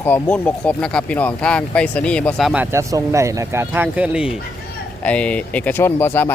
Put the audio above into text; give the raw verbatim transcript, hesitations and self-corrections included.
ข้อมูลบ่ครบนะครับพี่น้องทางไปรษณีย์บ่สามารถจัดส่งได้และก็ทางเคอรี่ ไอเอกชนบ่สามารถ